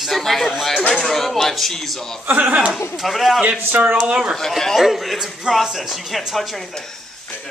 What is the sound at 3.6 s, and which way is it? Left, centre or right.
Speech, right.